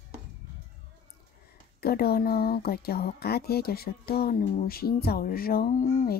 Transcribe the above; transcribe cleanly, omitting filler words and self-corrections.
Koj do no kom cov hauv qab thiab cov saum toj nws mus sib ntxaus zoo.